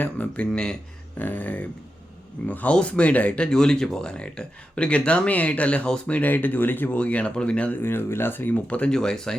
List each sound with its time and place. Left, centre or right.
0.0 s speech: left
0.5 s speech: centre
1.2 s speech: left
2.7 s speech: left
6.9 s speech: left
7.8 s speech: left
8.9 s speech: centre